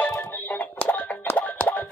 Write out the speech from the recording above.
(no speech)